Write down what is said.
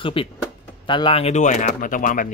คือปิด ด้านล่างได้ด้วยนะครับ มันจะวางแบบ